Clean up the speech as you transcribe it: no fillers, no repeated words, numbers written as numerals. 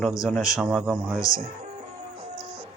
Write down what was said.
লোকজনের সমাগম হয়েছে।